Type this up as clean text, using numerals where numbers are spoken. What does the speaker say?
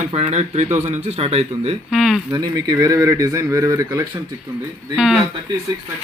500, 3000 నుంచి స్టార్ట్ అవుతుంది. దాన్ని మీకు వేరే వేరే డిజైన్, వేరే వేరే కలెక్షన్ చిక్కుతుంది. దీంట్లో 36.